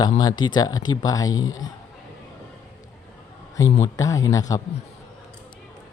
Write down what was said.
ามารถที่จะอธิบาย ให้หมดได้นะครับ